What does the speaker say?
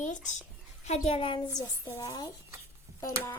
İlk hədiyyələrimizi göstərək. Belə.